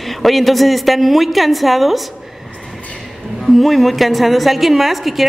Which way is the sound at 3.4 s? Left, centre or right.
Centre.